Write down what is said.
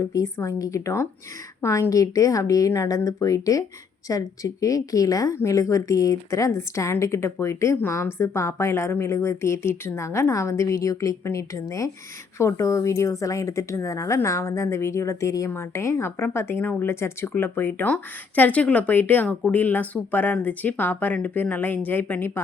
Piece வாங்கிக்கிட்டோம். வாங்கிட்டு அப்படியே நடந்து போயிட்டு சர்ச்சுக்கு கீழே மெழுகுவர்த்தி ஏற்றுற அந்த ஸ்டாண்டுக்கிட்ட போயிட்டு மாம்சு பாப்பா எல்லோரும் மெழுகுவர்த்தி ஏற்றிட்டு இருந்தாங்க. நான் வந்து வீடியோ கிளிக் பண்ணிகிட்டு இருந்தேன். ஃபோட்டோ வீடியோஸ் எல்லாம் எடுத்துகிட்டு இருந்ததுனால நான் வந்து அந்த வீடியோவில் தெரிய மாட்டேன். அப்புறம் பார்த்திங்கன்னா உள்ளே சர்ச்சுக்குள்ளே போயிட்டோம். சர்ச்சுக்குள்ளே போயிட்டு அங்கே குடில்லாம் சூப்பராக இருந்துச்சு. பாப்பா ரெண்டு பேரும் நல்லா என்ஜாய் பண்ணி.